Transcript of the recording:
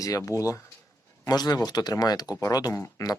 Було. Можливо, хто тримає таку породу,